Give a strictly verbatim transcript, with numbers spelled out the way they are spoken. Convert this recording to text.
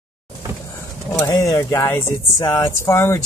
Well, hey there, guys. It's uh, it's Farmer.